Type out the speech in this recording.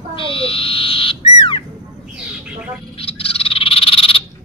Pahit.